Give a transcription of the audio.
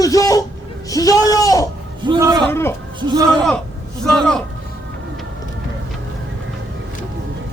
구속 수사하라! 수사하라! 수사하라! 수사하라!